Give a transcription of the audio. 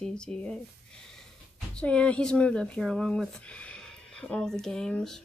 So yeah, he's moved up here along with all the games.